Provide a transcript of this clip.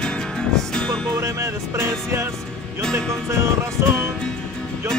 Si por pobre me desprecias, yo te concedo razón. Yo